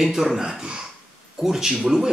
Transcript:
Bentornati. Curci volume.